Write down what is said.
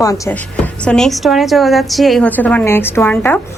50। So next ওয়ানে চলে যাচ্ছি। এই হচ্ছে তোমার নেক্সট ওয়ানটা।